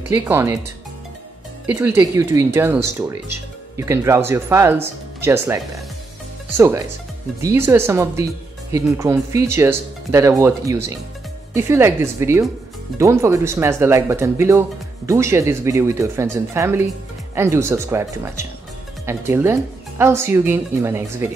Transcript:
Click on it. It will take you to internal storage. You can browse your files just like that. So guys, these were some of the hidden Chrome features that are worth using. If you like this video, don't forget to smash the like button below, do share this video with your friends and family, and do subscribe to my channel. Until then, I'll see you again in my next video.